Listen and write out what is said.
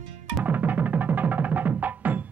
(no speech)